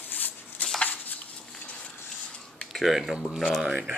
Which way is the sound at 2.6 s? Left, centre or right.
Centre.